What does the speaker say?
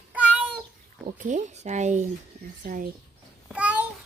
โอเค ใส่ ใส่